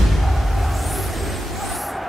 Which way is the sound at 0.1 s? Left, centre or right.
Centre.